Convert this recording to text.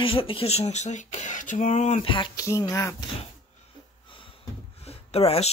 Here's what the kitchen looks like. Tomorrow I'm packing up the rest.